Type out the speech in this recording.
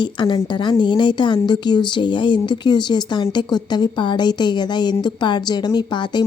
అని అంటారా? నేనైతే అందుకు యూజ్ చెయ్య. ఎందుకు యూజ్ చేస్తా అంటే కొత్తవి పాడైతాయి కదా, ఎందుకు పాడు చేయడం, ఈ పాతవి.